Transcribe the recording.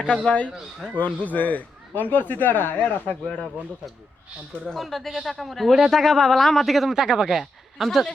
আকাশ ভাই কোন বুঝে। ফোন করছি তো, এটা থাকবো, এটা বন্ধ থাকবো। কোনটার দিকে তাকামু রে? ওটা টাকা পাবা, আমার দিকে তুমি টাকা পাকে। আমি তো।